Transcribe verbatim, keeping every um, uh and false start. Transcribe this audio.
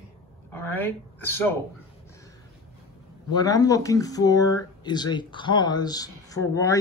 All right, so what I'm looking for is a cause for why.